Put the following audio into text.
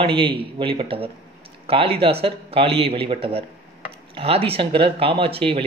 பவானியை வழிபட்டவர். காளிதாசர் காளியை வழிபட்டவர். ஆதிசங்கரர் காமாட்சியை.